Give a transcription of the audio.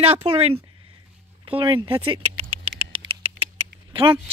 No, pull her in. Pull her in. That's it. Come on.